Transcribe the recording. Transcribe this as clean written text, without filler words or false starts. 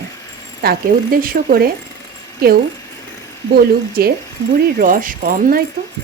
তাকে উদ্দেশ্য করে কেউ বলুক যে বুড়ির রস কম নয় তো।